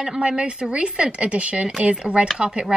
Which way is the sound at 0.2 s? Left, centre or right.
Right.